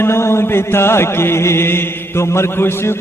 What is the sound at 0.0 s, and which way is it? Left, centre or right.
Mantra, left.